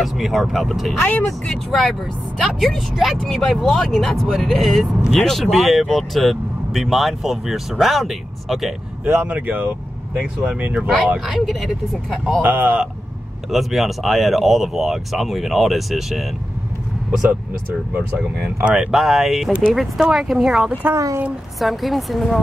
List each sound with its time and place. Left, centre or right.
0.0 s speech: centre
0.9 s speech: left
1.7 s speech: centre
9.0 s speech: right
9.3 s speech: right
11.2 s speech: centre
12.4 s speech: right
13.5 s speech: centre
18.6 s speech: centre
20.9 s speech: right
21.5 s speech: centre